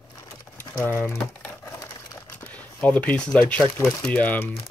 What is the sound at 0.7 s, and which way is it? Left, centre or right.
Speech, centre.